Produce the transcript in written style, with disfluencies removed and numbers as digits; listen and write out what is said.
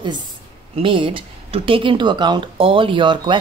Is made to take into account all your questions.